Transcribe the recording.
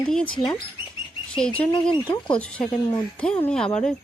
দিয়েছিলাম, সেই জন্য কিন্তু কচু শাকের মধ্যে আমি আবারও।